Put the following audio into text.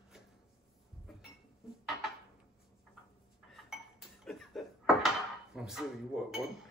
I'm silly, what one?